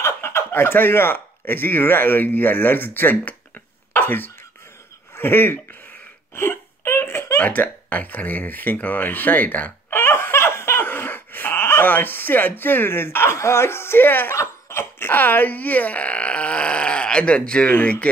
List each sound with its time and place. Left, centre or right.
0.0 s speech: left
3.9 s cough: left
5.1 s speech: left
6.3 s wail: left
7.4 s speech: left
9.9 s laughter: left
14.3 s speech: left